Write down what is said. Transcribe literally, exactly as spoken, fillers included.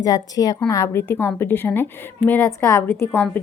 যাচ্ছি এখন আবৃত্তি কম্পিটিশনে। মেয়ের আজকে আবৃত্তি কম্পিটিশন।